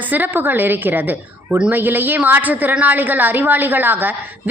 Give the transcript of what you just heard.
சிறப்புகள் இருக்கிறது. உண்மையிலேயே மாற்றுத்திறனாளிகள் அறிவாளிகளாக.